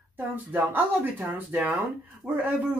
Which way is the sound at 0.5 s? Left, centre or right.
Right.